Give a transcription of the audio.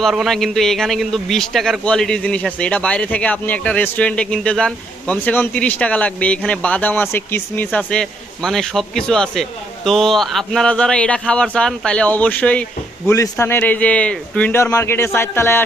পারবো না, কিন্তু এখানে কিন্তু 20 টাকার কোয়ালিটির জিনিস আছে। এটা বাইরে থেকে আপনি একটা রেস্টুরেন্টে কিনতে যান কমসে কম 30 টাকা লাগবে। এখানে বাদাম আছে, কিশমিশ আছে, মানে সব কিছু আছে। তো আপনারা যারা এটা খাবার চান তাহলে অবশ্যই গুলিস্তানের এই যে টুইন টাওয়ার মার্কেটে চারতলায়।